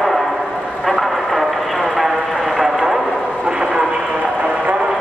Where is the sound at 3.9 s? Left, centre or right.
Right.